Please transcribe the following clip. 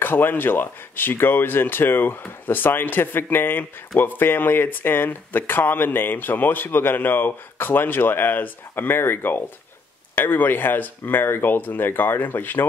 Calendula. She goes into the scientific name, what family it's in, the common name. So most people are going to know calendula as a marigold. Everybody has marigolds in their garden, but you know